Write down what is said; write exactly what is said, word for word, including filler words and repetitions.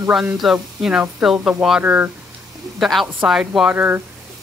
Run the, you know, fill the water, the outside water.